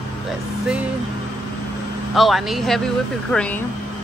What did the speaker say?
Let's see. Oh, I need heavy whipping cream.